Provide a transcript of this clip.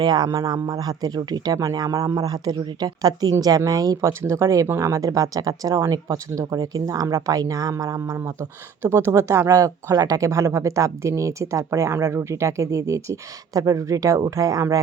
আমার আম্মার হাতের রুটিটা, মানে আমার আম্মার হাতের রুটিটা তার তিন জামাই পছন্দ করে এবং আমাদের বাচ্চা কাচ্চারা অনেক পছন্দ করে, কিন্তু আমরা পাই না আমার আম্মার মতো। তো প্রথমত আমরা খোলাটাকে ভালোভাবে তাপ দিয়ে নিয়েছি, তারপরে আমরা রুটিটাকে দিয়ে দিয়েছি। তারপর রুটিটা উঠায় আমরা।